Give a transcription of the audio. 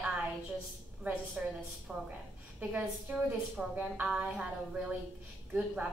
I just registered this program, because through this program I had a really good